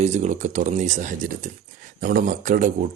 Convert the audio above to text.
കോളേജുകളൊക്കെ തുറന്ന ഈ സാഹചര്യത്തിൽ നമ്മുടെ മക്കളുടെ.